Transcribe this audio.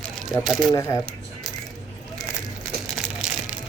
เดี๋ยวแป๊บนึงนะครับ